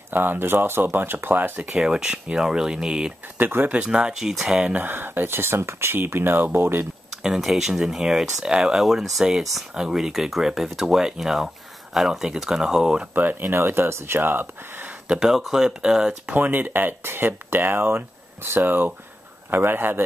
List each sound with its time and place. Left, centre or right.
0.1 s speech: right
1.6 s speech: centre
3.3 s speech: right
3.8 s speech: centre
4.7 s speech: right
7.2 s speech: centre
13.1 s speech: right
15.1 s speech: centre
16.3 s speech: right